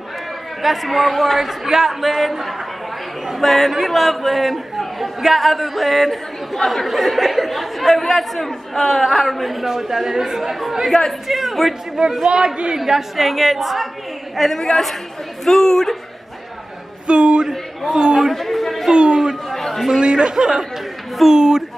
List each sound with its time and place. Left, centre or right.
0.6 s a man's voice: centre
12.0 s speech: centre
12.7 s a man's voice: centre
17.1 s speech: right
17.5 s a man's voice: centre
18.3 s a sound: centre
18.9 s chatter: centre
19.5 s chatter: centre
20.0 s speech: right